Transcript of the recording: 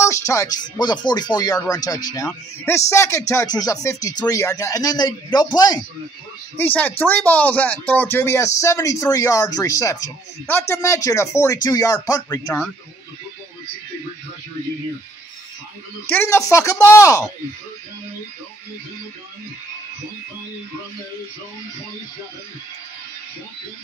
First touch was a 44-yard run touchdown. His second touch was a 53-yard, and then they don't play him. He's had three balls that thrown to him. He has 73 yards reception. Not to mention a 42-yard punt return. Get him the fucking ball.